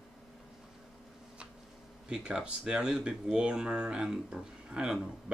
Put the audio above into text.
pickups. They are a little bit warmer and I don't know.